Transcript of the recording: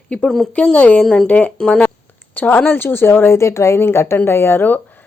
ఇప్పుడు ముఖ్యంగా ఏంటంటే మన ఛానల్ చూసి ఎవరైతే ట్రైనింగ్ అటెండ్ అయ్యారో.